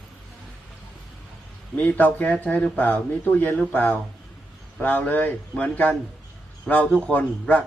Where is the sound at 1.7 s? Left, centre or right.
Left.